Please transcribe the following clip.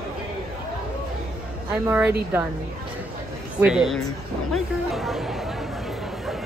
I'm already done with it. Oh my God.